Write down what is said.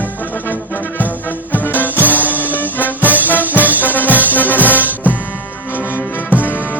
(no speech)